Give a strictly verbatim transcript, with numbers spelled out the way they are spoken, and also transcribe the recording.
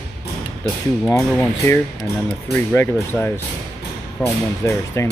The two longer ones here, and then the three regular size chrome ones there. Stainless.